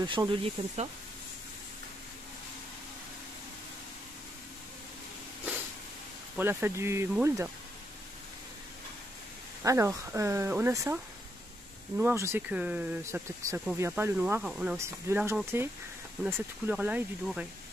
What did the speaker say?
Chandelier comme ça. Pour la fête du Mould. Alors, on a ça. Noir, je sais que ça peut-être ça convient pas le noir. On a aussi de l'argenté. On a cette couleur-là et du doré.